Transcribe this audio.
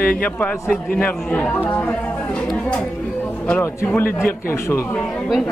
Il n'y a pas assez d'énergie. Alors, tu voulais dire quelque chose? Oui.